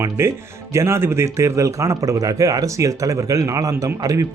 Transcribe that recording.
ஆண்டு ஜனாதிபதி தேர்தல் காணப்படுவதாக அரசியல் தலைவர்கள் நாளாந்தம் அறிவிப்பு.